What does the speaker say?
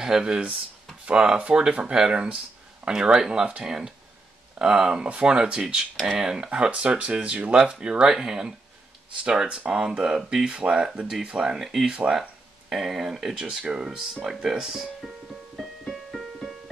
Have is four different patterns on your right and left hand, four notes each, and how it starts is your right hand starts on the B flat, the D flat, and the E flat, and it just goes like this.